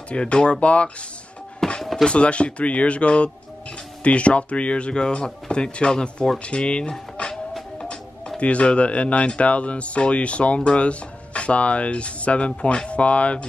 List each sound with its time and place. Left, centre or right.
0.1 s speech: left
1.8 s a sound: centre
2.0 s speech: left
6.4 s dishes: left
8.4 s speech: left